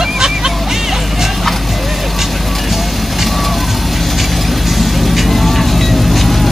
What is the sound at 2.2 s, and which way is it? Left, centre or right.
Vehicle, centre.